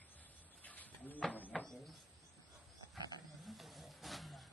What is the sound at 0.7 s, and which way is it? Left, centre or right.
Bird, left.